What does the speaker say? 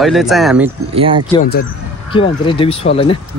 अहिले चाहिँ हामी यहाँ के भन्छ रे, डेभिस फल होइन?